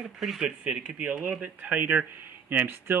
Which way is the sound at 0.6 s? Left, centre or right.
Right.